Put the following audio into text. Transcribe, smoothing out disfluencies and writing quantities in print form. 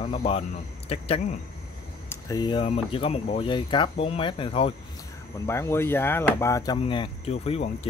Nó bền chắc chắn. Thì mình chỉ có một bộ dây cáp 4 mét này thôi, mình bán với giá là 300 ngàn, chưa phí vận chuyển.